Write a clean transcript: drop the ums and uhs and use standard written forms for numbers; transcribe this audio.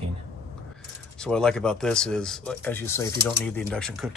So what I like about this is, as you say, if you don't need the induction cooktop,